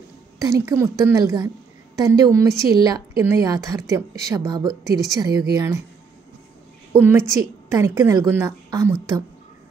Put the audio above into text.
തനിക്ക് മുത്തം നൽകാൻ തന്റെ ഉമ്മച്ചിയില്ല എന്ന യാഥാർത്ഥ്യം ഷബാബ് തിരിച്ചറിയുകയാണ്. ഉമ്മച്ചി തനിക്ക് നൽകുന്ന ആ മുത്തം.